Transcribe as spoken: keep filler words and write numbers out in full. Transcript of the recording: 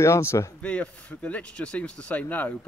The answer? The, uh, the literature seems to say no.